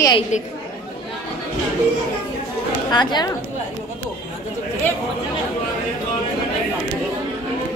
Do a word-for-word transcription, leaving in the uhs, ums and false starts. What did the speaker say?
आई देख, आजा।